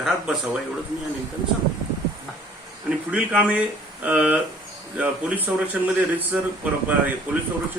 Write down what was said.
घरात बसावं, एवढंच मी या निमित्तानं सांगतो. आणि पुढील काम हे पोलीस संरक्षणमध्ये रितसर पोलीस संरक्षण.